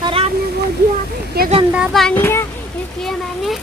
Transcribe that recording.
और आपने बोल दिया ये गंदा पानी है, इसलिए मैंने।